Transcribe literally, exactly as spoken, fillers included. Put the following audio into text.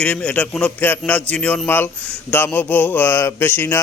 Cream. এটা কোনো fake না, জিনিয়ন মাল, দামও বহু বেশি না।